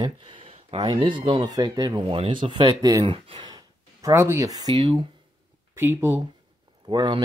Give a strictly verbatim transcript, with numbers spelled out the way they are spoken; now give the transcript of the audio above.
All right, and this is gonna affect everyone. It's affecting probably a few people where I'm